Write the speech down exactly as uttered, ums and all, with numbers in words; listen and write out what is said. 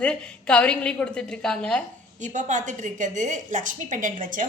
கவரிங்லேயும் கொடுத்துட்ருக்காங்க. இப்போ பார்த்துட்டு இருக்கிறது லக்ஷ்மி பெண்டன்ட் வச்ச.